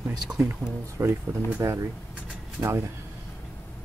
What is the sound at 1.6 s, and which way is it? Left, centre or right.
Speech, right.